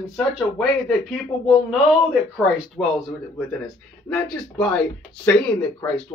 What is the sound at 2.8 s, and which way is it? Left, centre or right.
Speech, centre.